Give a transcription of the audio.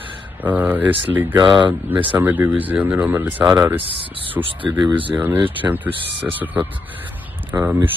ეს ლიგა, მესამე დივიზიონი, რომელიც არ არის სუსტი დივიზიონი, ჩემთვის ესე ვთქვათ.